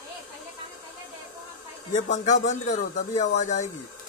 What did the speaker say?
ये पंखा बंद करो तभी आवाज आएगी।